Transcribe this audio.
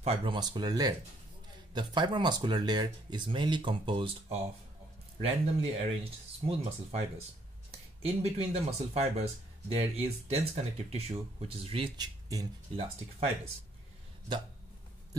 Fibromuscular layer. The fibromuscular layer is mainly composed of randomly arranged smooth muscle fibers. In between the muscle fibers, there is dense connective tissue which is rich in elastic fibers. The